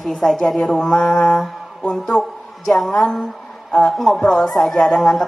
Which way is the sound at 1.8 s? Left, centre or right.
Centre.